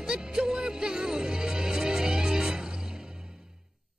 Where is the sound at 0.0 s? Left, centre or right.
Centre.